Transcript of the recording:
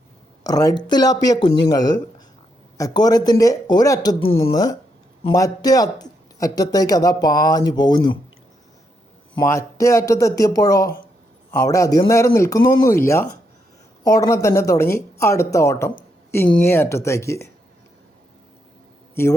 Red tilapia കുഞ്ഞുങ്ങൾ അക്വേറിയത്തിന്റെ ഒരറ്റത്തു നിന്ന് മറ്റേ അറ്റത്തേക്ക് അതാ പാഞ്ഞു പോകുന്നു. മറ്റേ അറ്റത്തെത്തിയപ്പോഴോ അവിടെ അധികം നേരം നിൽക്കുന്നൊന്നുമില്ല. ഉടനെ തന്നെ തുടങ്ങി അടുത്ത ഓട്ടം ഇങ്ങേ അറ്റത്തേക്ക്.